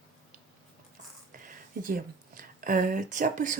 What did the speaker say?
Є. Ця писанка.